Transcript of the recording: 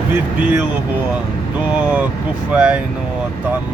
Від білого до кофейного, там.